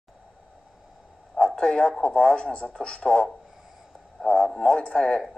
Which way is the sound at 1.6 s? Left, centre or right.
Left.